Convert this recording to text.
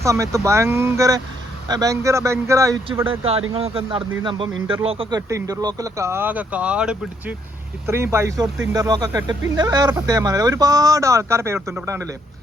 സമയത്ത് ഭയങ്കര ഭയങ്കര ഭയങ്കരമായിട്ട് ഇവിടെ കാര്യങ്ങളൊക്കെ നടന്നിരുന്ന സംഭവം. ഇന്റർലോക്കൊക്കെ ഇട്ട് ഇന്റർലോക്കിലൊക്കെ ആകെ കാട് പിടിച്ച് ഇത്രയും പൈസ കൊടുത്ത് ഇന്റർലോക്കൊക്കെ ഇട്ട്. പിന്നെ വേറെ പ്രത്യേകമാണ് ഒരുപാട് ആൾക്കാർ പേരെടുത്തുണ്ട് ഇവിടെ കണ്ടില്ലേ.